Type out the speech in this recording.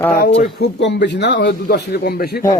ওই খুব কম বেশি না, ওই 10 কেজি কম বেশি। হ্যাঁ।